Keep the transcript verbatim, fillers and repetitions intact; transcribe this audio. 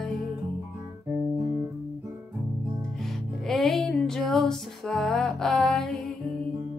Angels to fly.